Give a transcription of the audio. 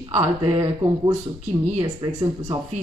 Alte concursuri, chimie, spre exemplu, sau fizică.